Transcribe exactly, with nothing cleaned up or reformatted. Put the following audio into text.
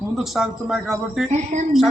ముందుకు సాగుతున్నాయి కాబట్టి.